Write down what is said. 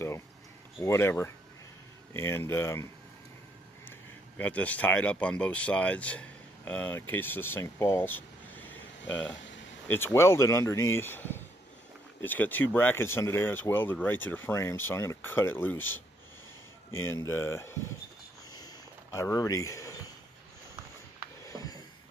So whatever. And got this tied up on both sides in case this thing falls. It's welded underneath. It's got two brackets under there. It's welded right to the frame, so I'm going to cut it loose. And I've already